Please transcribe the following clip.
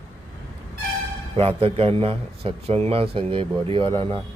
પ્રાતઃકાળના સત્સંગમાં સંજય બોડીવાલાના.